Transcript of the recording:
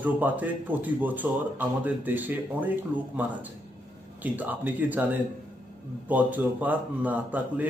বজ্রপাতে প্রতি বছর আমাদের দেশে অনেক লোক মারা যায়, কিন্তু আপনি কি জানেন বজ্রপাত না থাকলে